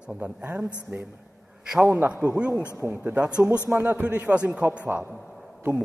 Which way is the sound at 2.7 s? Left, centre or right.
Right.